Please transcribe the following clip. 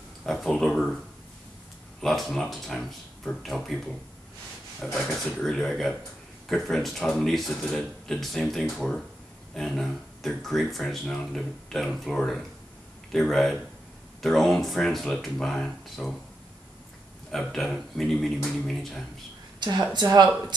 I've pulled over lots and lots of times to help people. Like I said earlier, I got good friends, Todd and Lisa, that I did the same thing for, and they're great friends now, live down in Florida. They ride. Their own friends left them behind, so I've done it many, many, many, many times. To help.